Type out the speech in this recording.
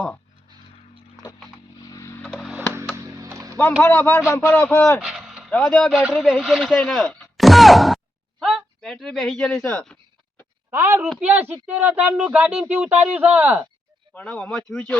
Bumper offer, bumper offer. રવા દેવા, battery બેસી ગયેલી છે એને. હા? બેટરી બેસી ગયેલી છે. આ રૂપિયા 70,000 નું ગાડીમાંથી ઉતાર્યું છે. પણ આમાં થયું છે.